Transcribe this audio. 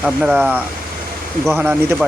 আপনারা গহনা নিতে পারবেন।